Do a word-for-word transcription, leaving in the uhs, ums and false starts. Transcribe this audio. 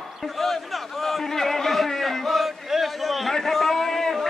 Chini o machine naithotok.